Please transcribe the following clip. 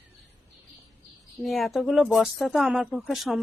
নিয়ে এতগুলো বস্তা তো আমার পক্ষে সম্ভব।